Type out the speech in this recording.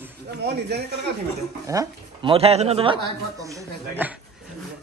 মই নিজে কেনেকৈ উঠিম এতিয়া? হা, মই উঠাই আছো ন তোমাক।